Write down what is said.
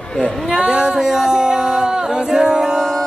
네. 안녕하세요. 안녕하세요.